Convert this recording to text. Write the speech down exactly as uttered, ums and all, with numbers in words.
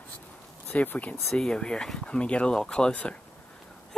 Let's see if we can see over here. Let me get a little closer.